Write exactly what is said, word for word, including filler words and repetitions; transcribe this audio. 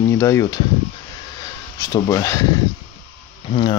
Не дают, чтобы